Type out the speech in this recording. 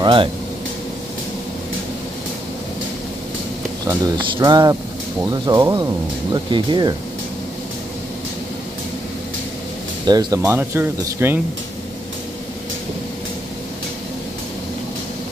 All right. So undo this strap, pull this, oh, looky here. There's the monitor, the screen.